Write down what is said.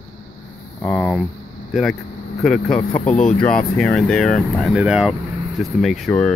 Then I could have cut a couple little drops here and there and flattened it out just to make sure.